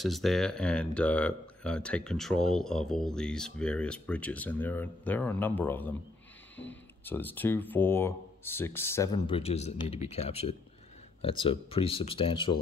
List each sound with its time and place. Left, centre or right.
0.0 s speech: centre